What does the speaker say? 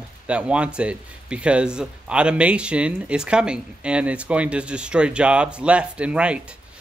that wants it, because automation is coming and it's going to destroy jobs left and right.